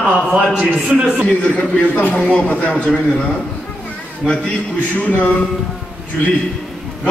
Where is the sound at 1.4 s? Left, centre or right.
Left.